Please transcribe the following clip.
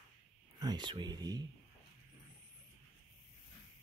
Hi, sweetie.